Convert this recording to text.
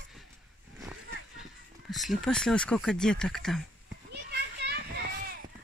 Пошли, пошли, ой, сколько деток там.